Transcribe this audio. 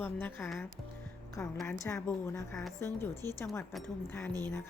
วมนะคะ ของร้านชาบูนะคะ ซึ่งอยู่ที่จังหวัดปทุมธานีนะคะ